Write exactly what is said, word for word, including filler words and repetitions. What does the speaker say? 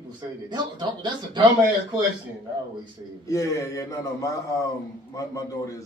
People say that. That, that's a dumbass question. I always say that. Yeah, yeah, yeah. No, no. My um, my, my daughter is.